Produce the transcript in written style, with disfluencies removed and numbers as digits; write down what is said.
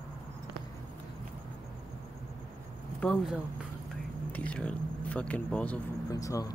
Bozo footprints. These are fucking bozo footprints, huh?